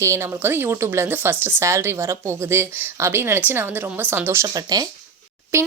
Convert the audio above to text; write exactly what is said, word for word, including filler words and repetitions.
நம்மளுக்கு வந்து யூடியூப்லேருந்து first salary வரப்போகுது அப்படின்னு நினச்சி நான் வந்து ரொம்ப சந்தோஷப்பட்டேன்.